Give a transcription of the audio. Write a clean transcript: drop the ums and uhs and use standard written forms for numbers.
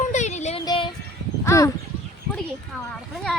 കൊണ്ടുപോയില്ലേ ഇവന്റെ? ആ, കുടിക്ക്. ആ, അപ്പോൾ ഞാൻ.